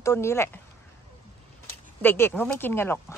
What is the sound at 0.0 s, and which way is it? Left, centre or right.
Speech, centre.